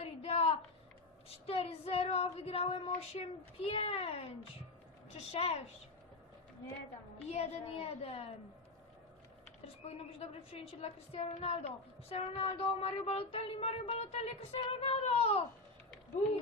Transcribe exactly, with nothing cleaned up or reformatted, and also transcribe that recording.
Idea cztery zero, a wygrałem osiem pięć. Czy sześć? Nie tam. jeden jeden. Teraz powinno być dobre przyjęcie dla Cristiano Ronaldo. Cristiano Ronaldo, Mario Balotelli, Mario Balotelli, Cristiano Ronaldo!